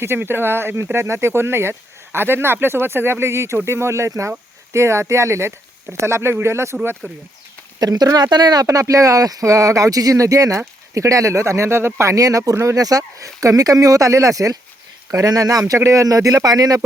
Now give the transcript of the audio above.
बाकीचे मित्र मित्र आहेत ना, ते कोण नाही आहेत. आज आहेत ना आपल्यासोबत सगळे आपले जी छोटी मुलं आहेत ना, ते ते आलेले आहेत. तर चला, आपल्या व्हिडिओला सुरुवात करूया. तर मित्रांनो, आता नाही ना आपण आपल्या गावची जी नदी आहे ना, तिकडे आलेलो आहोत आणि आता पाणी आहे ना पूर्णपणे असं कमी कमी होत आलेलं असेल, कारण आहे ना आमच्याकडे नदीला पाणी आहे ना.